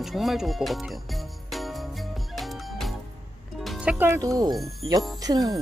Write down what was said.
정말 좋을 것 같아요. 색깔도 옅은